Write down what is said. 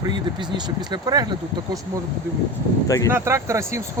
Приїде пізніше після перегляду, також може подивитися. Так. Ціна трактора 7,5.